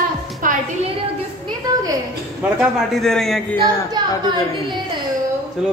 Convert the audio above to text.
Party ले रहे हो, गिफ्ट नहीं दोगे? बड़का पार्टी दे रही हैं कि हाँ, क्या पार्टी ले रहे हो? चलो।